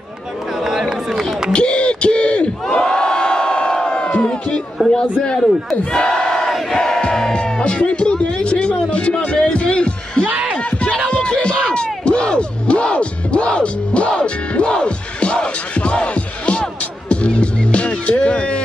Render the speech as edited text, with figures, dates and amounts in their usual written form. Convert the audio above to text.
Geek! Geek 1 a 0. Acho que foi imprudente, hein, mano, a última vez, hein? E aí, geral no clima! Uou, uou, uou, uou, uou!